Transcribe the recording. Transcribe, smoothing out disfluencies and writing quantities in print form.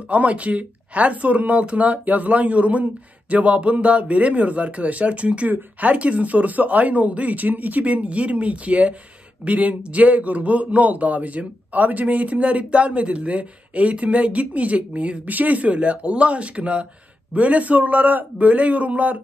Ama ki her sorunun altına yazılan yorumun cevabını da veremiyoruz arkadaşlar. Çünkü herkesin sorusu aynı olduğu için 2022'ye 1'in C grubu ne oldu abicim? Abicim eğitimler iptal mi edildi? Eğitime gitmeyecek miyiz? Bir şey söyle Allah aşkına. Böyle sorulara, böyle yorumlar.